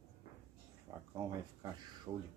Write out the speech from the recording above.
O facão vai ficar show de